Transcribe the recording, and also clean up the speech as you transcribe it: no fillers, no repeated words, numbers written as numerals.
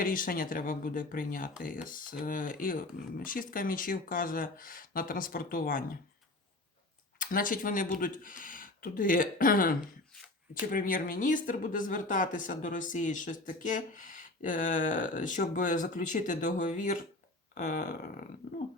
Рішення треба буде прийняти. І шістка мечів каже на транспортування. Значить, вони будуть туди, чи прем'єр-міністр буде звертатися до Росії, щось таке, щоб заключити договір. Ну,